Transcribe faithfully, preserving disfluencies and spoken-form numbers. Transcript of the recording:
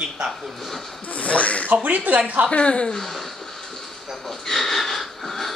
กินตับคุณ ขอบคุณที่เตือนครับ ครับผม